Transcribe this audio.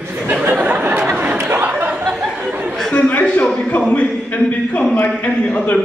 Then I shall become weak and become like any other.